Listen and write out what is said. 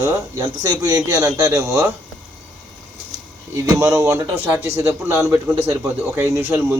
ఎంతసేపు ఏంటి అని అంటారేమో, ఇది మనం వండటం స్టార్ట్ చేసేటప్పుడు నానబెట్టుకుంటే సరిపోద్ది, ఒక 5 నిమిషాల ముందు.